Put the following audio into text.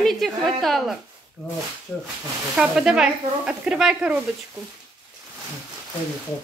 Памяти хватало. Папа, давай, открывай коробочку.